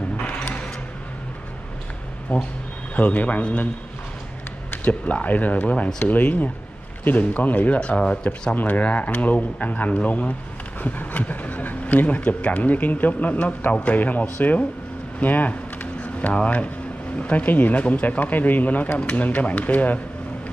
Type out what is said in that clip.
Ô, thường thì các bạn nên chụp lại rồi các bạn xử lý nha, chứ đừng có nghĩ là chụp xong rồi ra ăn luôn, ăn hành luôn á. Nhất là chụp cảnh với kiến trúc nó cầu kỳ hơn một xíu nha. Trời ơi, cái gì nó cũng sẽ có cái riêng của nó, nên các bạn cứ.